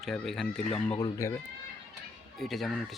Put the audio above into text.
যাবে, এখান থেকে লম্বা করে উঠে যাবে। এটা যেমন উঠেছে।